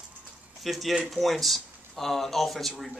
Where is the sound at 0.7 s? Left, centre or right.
Centre.